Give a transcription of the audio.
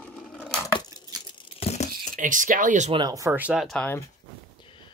Excalius went out first that time.